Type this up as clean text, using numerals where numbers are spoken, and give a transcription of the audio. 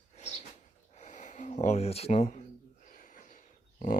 Ojec, no. No.